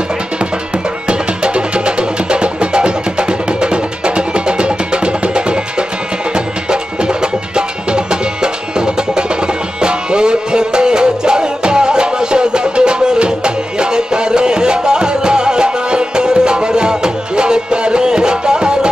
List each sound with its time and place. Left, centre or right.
1.0 s music: right